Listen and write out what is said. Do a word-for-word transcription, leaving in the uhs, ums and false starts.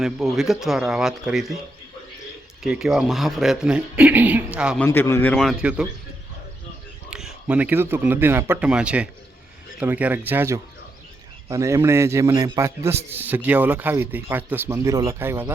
બહુ વિગતવાર આ વાત કરી હતી કે કેવા મહાપ્રયત્ને આ મંદિરનું નિર્માણ થયું હતું. મને કીધું હતું કે નદીના પટમાં છે, તમે ક્યારેક જાજો. અને એમણે જે મને પાંચ દસ જગ્યાઓ લખાવી હતી, પાંચ દસ મંદિરો લખાવ્યા હતા.